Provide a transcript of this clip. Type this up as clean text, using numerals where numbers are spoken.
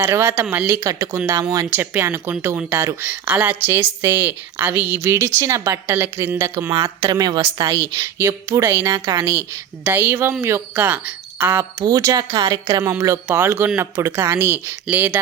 తర్వాత మళ్ళీ కట్టుకుందాము అని చెప్పి అనుకుంటూ ఉంటారు. అలా చేస్తే అవి విడిచిన బట్టల క్రిందకు మాత్రమే వస్తాయి. ఎప్పుడైనా కానీ దైవం యొక్క ఆ పూజా కార్యక్రమంలో పాల్గొన్నప్పుడు కానీ లేదా.